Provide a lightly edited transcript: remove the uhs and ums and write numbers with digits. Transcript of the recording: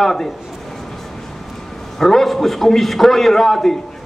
Ради, розпуску міської ради.